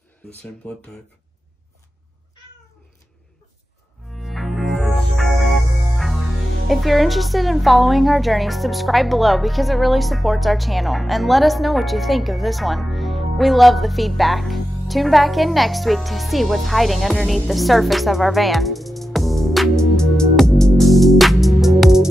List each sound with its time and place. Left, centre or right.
4.1 s music: centre